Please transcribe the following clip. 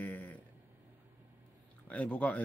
僕は、